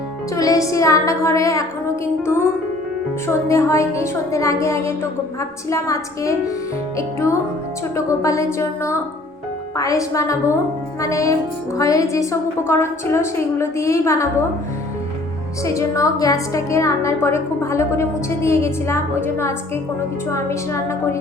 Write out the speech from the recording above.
চলে এসেছি রান্নাঘরে, এখনও কিন্তু সন্ধে হয়নি, সন্ধ্যের আগে আগে তো ভাবছিলাম আজকে একটু ছোট গোপালের জন্য পায়েস বানাবো, মানে ঘরের যেসব উপকরণ ছিল সেগুলো দিয়েই বানাবো। সেই জন্য গ্যাসটাকে রান্নার পরে খুব ভালো করে মুছে দিয়ে গেছিলাম, ওই জন্য আজকে কোনো কিছু আমিষ রান্না করি।